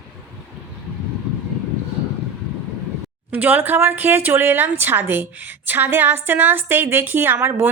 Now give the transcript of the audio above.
জলখাবার খেয়ে চলে এলাম ছাদে। ছাদে আসতে না আসতেই দেখি আমার।